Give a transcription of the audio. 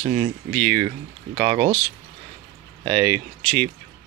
View goggles, a cheap